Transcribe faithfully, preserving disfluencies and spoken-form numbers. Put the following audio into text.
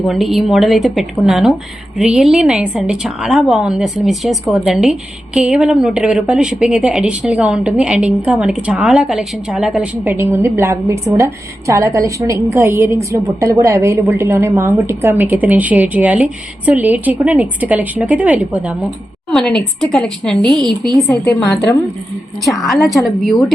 ఇదిగోండి, ఈ మోడల్ అయితే పెట్టుకున్నాను. రియల్లీ నైస్ అండి, చాలా బాగుంది. అసలు మిస్ చేసుకోవద్దండి. కేవలం నూట ఇరవై రూపాయలు, షిప్పింగ్ అయితే అడిషనల్ గా ఉంటుంది. అండ్ ఇంకా మనకి చాలా కలెక్షన్ చాలా కలెక్షన్ పెండింగ్ ఉంది. బ్లాక్ బీడ్స్ కూడా చాలా కలెక్షన్ ఉన్నాయి. ఇంకా ఇయర్ రింగ్స్ లో బుట్టలు కూడా అవైలబిలిటీలోనే. మాంగు టిక్కా మీకైతే నేను షేర్ చేయాలి. సో లేట్ చేయకుండా నెక్స్ట్ కలెక్షన్లోకి అయితే వెళ్ళిపోదాము. మన నెక్స్ట్ కలెక్షన్ అండి. ఈ పీస్ అయితే మాత్రం చాలా చాలా బ్యూటిఫుల్.